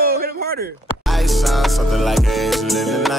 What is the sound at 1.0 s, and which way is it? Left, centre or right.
Music, centre.